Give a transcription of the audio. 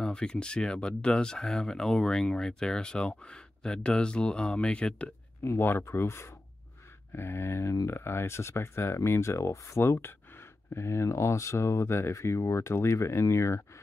I don't know if you can see it, but it does have an O-ring right there, so that does make it waterproof. And I suspect that means it will float, and also that if you were to leave it in your